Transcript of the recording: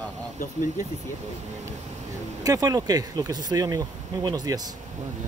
2017. ¿Qué fue lo que sucedió, amigo? Muy buenos días. Buenos días.